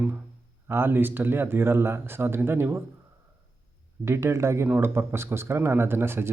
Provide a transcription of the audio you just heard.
ಆ ಲೀಸ್ಟಲ್ಲಿ ಅದು ಇರಲ್ಲ. ಸೊ ಅದರಿಂದ ನೀವು ಡೀಟೇಲ್ಡಾಗಿ ನೋಡೋ ಪರ್ಪಸ್ಗೋಸ್ಕರ ನಾನು ಅದನ್ನು ಸಜೆಸ್ಟ್.